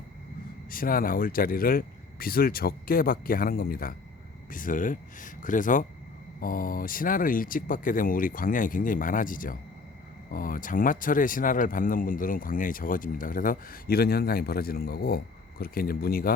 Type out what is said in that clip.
신화 나올 자리를 빛을 적게 받게 하는 겁니다. 빛을. 그래서 신화를 일찍 받게 되면 우리 광량이 굉장히 많아지죠. 장마철에 신화를 받는 분들은 광량이 적어집니다. 그래서 이런 현상이 벌어지는 거고, 그렇게 이제 무늬가.